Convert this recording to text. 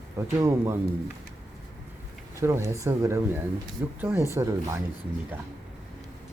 요즘은 주로 해서 그러면 육조 해서를 많이 씁니다.